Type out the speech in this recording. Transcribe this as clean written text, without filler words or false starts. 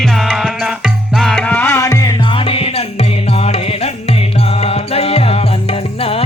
நானா தானானே நானே நன்னே நானே நன்னே நானா. தன்னன்னா.